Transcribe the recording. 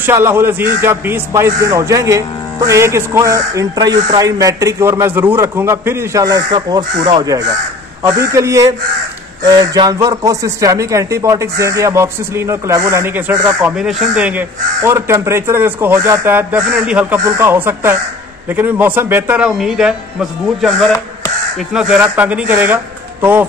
इंशाअल्लाह अज़ीज़ जब 20-22 दिन हो जाएंगे तो एक इसको इंट्रायूट्राइन मैट्रिक और मैं ज़रूर रखूंगा, फिर इंशाअल्लाह इसका कोर्स पूरा हो जाएगा। अभी के लिए जानवर को सिस्टेमिक एंटीबायोटिक्स देंगे, अमोक्सिसिलिन और क्लैवुलैनिक एसिड का कॉम्बिनेशन देंगे। और टेम्परेचर अगर इसको हो जाता है डेफिनेटली हल्का फुल्का हो सकता है, लेकिन मौसम बेहतर है, उम्मीद है मजबूत जानवर है, इतना ज़्यादा तंग नहीं करेगा। तो।